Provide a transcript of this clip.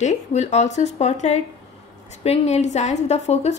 We'll also spotlight spring nail designs with a focus